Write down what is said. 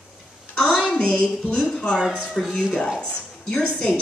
I made blue cards for you guys. You're sage.